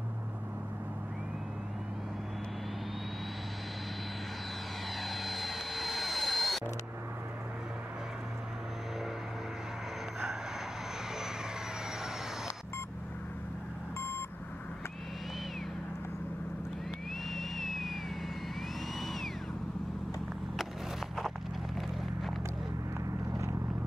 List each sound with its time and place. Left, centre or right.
5.0 s vehicle: centre
13.9 s vehicle: left
17.3 s vehicle: centre